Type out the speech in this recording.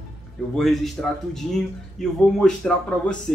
Eu vou registrar tudinho e vou mostrar para vocês.